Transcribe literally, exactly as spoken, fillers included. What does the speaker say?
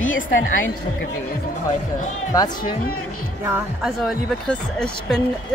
Wie ist dein Eindruck gewesen heute? War es schön? Ja, also liebe Chris, ich bin